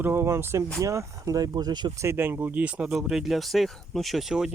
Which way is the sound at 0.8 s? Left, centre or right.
Right.